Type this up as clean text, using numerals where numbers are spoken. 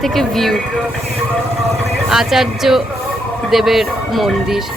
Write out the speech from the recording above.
থেকে ভিউ, আচার্য দেবের মন্দির।